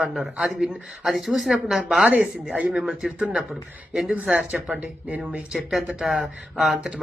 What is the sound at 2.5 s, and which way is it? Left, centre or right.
Speech, right.